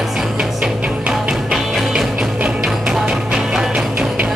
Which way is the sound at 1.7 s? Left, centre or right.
Centre.